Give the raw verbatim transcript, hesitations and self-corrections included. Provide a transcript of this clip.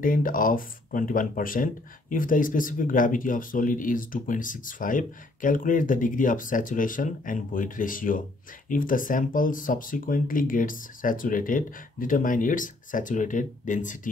Of twenty-one percent. If the specific gravity of solid is two point six five, calculate the degree of saturation and void ratio. If the sample subsequently gets saturated, determine its saturated density.